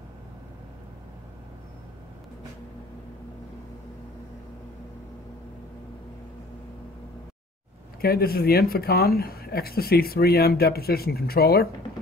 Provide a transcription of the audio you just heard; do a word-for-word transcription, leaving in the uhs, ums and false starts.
Okay, this is the INFICON Extasy three M deposition controller.